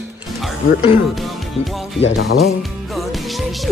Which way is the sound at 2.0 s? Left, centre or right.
Left.